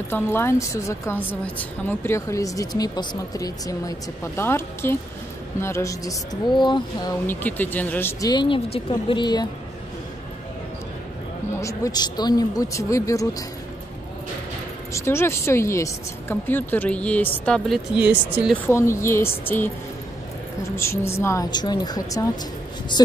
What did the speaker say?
Онлайн все заказывать. А мы приехали с детьми посмотреть им эти подарки на Рождество. У Никиты день рождения в декабре. Может быть, что-нибудь выберут. Что уже все есть. Компьютеры есть, таблет есть, телефон есть. И, короче, не знаю, что они хотят. Все.